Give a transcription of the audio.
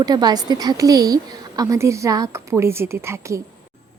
ওটা বাজতে থাকলেই আমাদের রাগ পড়ে যেতে থাকে।